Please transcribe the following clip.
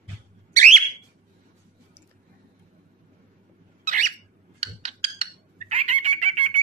(no speech)